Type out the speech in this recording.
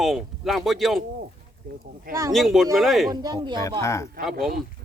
ล่างบ่เจียว ล่าง ยิ่งบนไปเลย บนอย่างเดียวบ่ 685 ครับผม